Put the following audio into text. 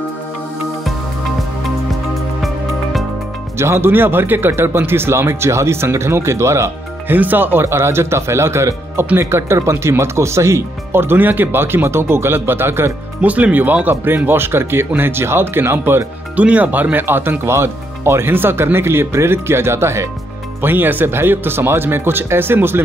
जहां दुनिया भर के कट्टरपंथी इस्लामिक जिहादी संगठनों के द्वारा हिंसा और अराजकता फैलाकर अपने कट्टरपंथी मत को सही और दुनिया के बाकी मतों को गलत बताकर मुस्लिम युवाओं का ब्रेन वॉश करके उन्हें जिहाद के नाम पर दुनिया भर में आतंकवाद और हिंसा करने के लिए प्रेरित किया जाता है, वहीं ऐसे भययुक्त समाज में कुछ ऐसे मुस्लिम।